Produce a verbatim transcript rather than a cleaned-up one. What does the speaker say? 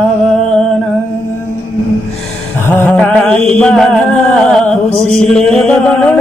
हटाई बाधा खुसीले।